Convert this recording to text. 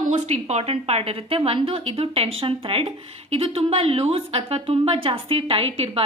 Most important part ಇರುತ್ತೆ. ಒಂದು ಇದು ಟೆನ್ಷನ್ ಥ್ರೆಡ್. ಇದು ತುಂಬಾ ಲೂಸ್ ಅಥವಾ ತುಂಬಾ ಜಾಸ್ತಿ ಟೈಟ್ ಇರಬಾರ್ದು.